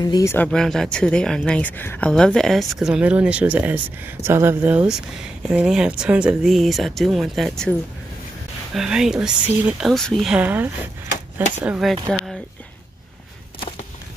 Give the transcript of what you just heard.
And these are brown dot too. They are nice. I love the S because my middle initial is a S, so I love those. And then they have tons of these. I do want that too. All right, let's see what else we have. That's a red dot.